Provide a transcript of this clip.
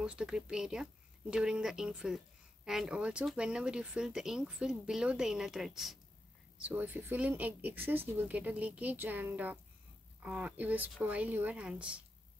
The grip area during the ink fill, and also whenever you fill the ink, fill below the inner threads. So if you fill in excess, you will get a leakage and it will spoil your hands.